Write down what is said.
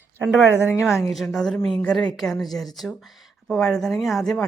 രണ്ട് വഴുതനങ്ങ വാങ്ങിയിട്ടുണ്ട്. അതൊരു മീൻകറി വെക്കാമെന്ന് വിചാരിച്ചു. അപ്പോൾ വഴുതനങ്ങ ആദ്യം.